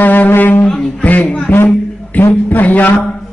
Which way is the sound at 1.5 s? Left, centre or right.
Left.